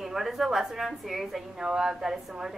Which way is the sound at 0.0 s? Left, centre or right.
Centre.